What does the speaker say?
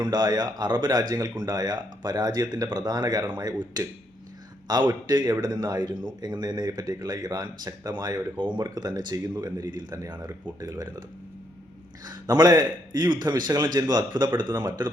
ഉണ്ടായ അറബ് രാജ്യങ്ങൾക്കുണ്ടായ പരാജയത്തിൻ്റെ പ്രധാന കാരണമായ ഒറ്റ്, ആ ഒറ്റ് എവിടെ നിന്നായിരുന്നു എന്നതിനെ പറ്റിയൊക്കെയുള്ള ഇറാൻ ശക്തമായ ഒരു ഹോംവർക്ക് തന്നെ ചെയ്യുന്നു എന്ന രീതിയിൽ തന്നെയാണ് റിപ്പോർട്ടുകൾ വരുന്നത്. നമ്മളെ ഈ യുദ്ധം വിശകലനം ചെയ്യുമ്പോൾ അത്ഭുതപ്പെടുത്തുന്ന മറ്റൊരു